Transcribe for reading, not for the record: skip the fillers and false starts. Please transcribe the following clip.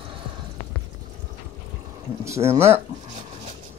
You see in there.